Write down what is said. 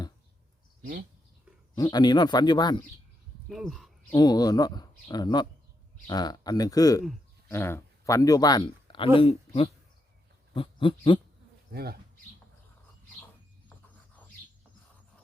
หืม อันนี้นอนฝันอยู่บ้าน โอ้เออเนาะเออนอนอันหนึ่งคือฝันอยู่บ้าน อันหนึ่งฮะ นี่ล่ะ